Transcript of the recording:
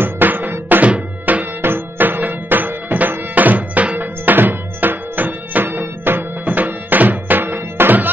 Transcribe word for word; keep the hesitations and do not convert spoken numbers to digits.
(no speech)